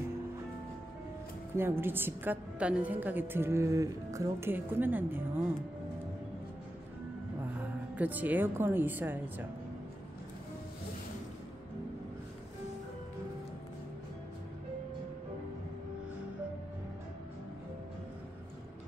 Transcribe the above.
그냥 우리 집 같다는 생각이 들 그렇게 꾸며놨네요. 와, 그렇지. 에어컨은 있어야죠.